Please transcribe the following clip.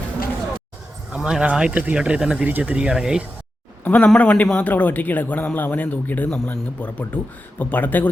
നമ്മളങ്ങനെ ആദ്യത്തെ തിയേറ്ററിൽ തന്നെ തിരിച്ചെത്തിരിക്കുകയാണ് ഗൈസ്. അപ്പോൾ നമ്മുടെ വണ്ടി മാത്രം അവിടെ ഒറ്റയ്ക്ക് കിടക്കുകയാണ്. നമ്മൾ അവനെയും തൂക്കിയിട്ട് നമ്മളങ്ങ് പുറപ്പെട്ടു. അപ്പോൾ പടത്തെക്കുറിച്ച്.